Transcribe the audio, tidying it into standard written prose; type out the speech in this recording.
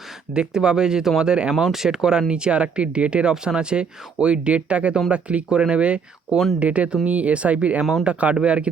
দেখতে পাবে যে তোমাদের অ্যামাউন্ট সেট করার নিচে আর একটি ডেটের অপশান আছে, ওই ডেটটাকে তোমরা ক্লিক করে নেবে, কোন ডেটে তুমি এসআইপির অ্যামাউন্টটা কাটবে আর কি।